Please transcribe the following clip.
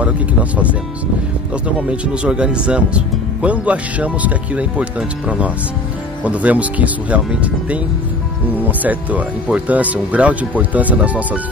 O que que nós fazemos? Nós normalmente nos organizamos quando achamos que aquilo é importante para nós, quando vemos que isso realmente tem uma certa importância, um grau de importância nas nossas